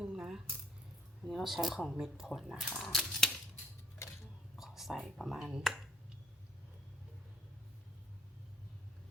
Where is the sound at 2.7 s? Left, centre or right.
Centre.